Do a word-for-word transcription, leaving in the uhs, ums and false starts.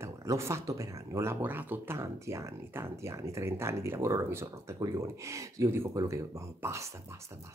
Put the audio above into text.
Ora, l'ho fatto per anni, ho lavorato tanti anni, tanti anni, trenta anni di lavoro, ora mi sono rotta i coglioni. Io dico quello che oh, basta, basta, basta.